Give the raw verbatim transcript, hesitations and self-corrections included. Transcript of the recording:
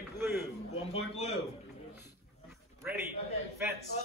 Blue. One point blue. Ready. Fence.